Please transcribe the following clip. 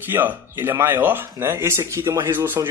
Aqui, ó, ele é maior, né? Esse aqui tem uma resolução de